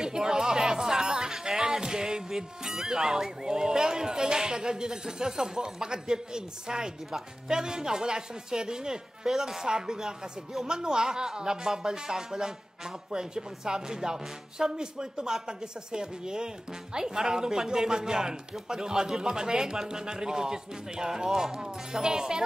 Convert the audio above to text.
Forteza and David Licauco. Pero yung kaya talaga di nagsasya, so baka deep inside, di ba? Pero yun nga, wala siyang sharing eh. Pero ang sabi nga kasi, di umano ha, nababalitaan ko lang mga friendship, ang sabi daw, siya mismo yung tumatanggi sa serye. Ay, Parang nung Sabi, di umano. pandemic yan. Yung di ba, Nung pandemic, friend? parang narinig ko chismis na yan. Oo. Siya mismo. Hindi, pero